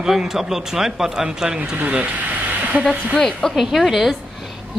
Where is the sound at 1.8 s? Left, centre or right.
Right.